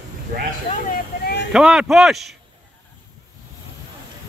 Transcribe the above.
Come on, push!